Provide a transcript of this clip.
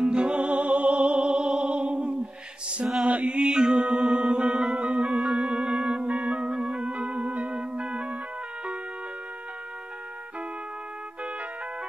Sa iyo.